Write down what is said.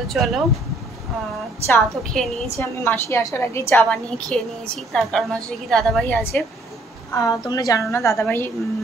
চলো, চা তো খেয়ে নিয়েছি আমি, মাসি আসার আগেই চা বানিয়ে খেয়ে নিয়েছি। তার কারণ হচ্ছে কি দাদাভাই আছে, তোমরা জানো না দাদাভাই।